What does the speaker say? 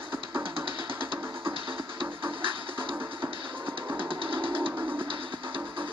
(no speech)